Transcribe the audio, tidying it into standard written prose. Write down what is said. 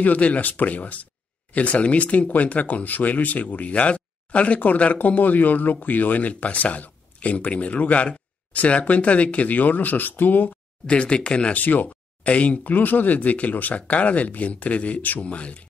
De las pruebas, el salmista encuentra consuelo y seguridad al recordar cómo Dios lo cuidó en el pasado. En primer lugar, se da cuenta de que Dios lo sostuvo desde que nació e incluso desde que lo sacara del vientre de su madre.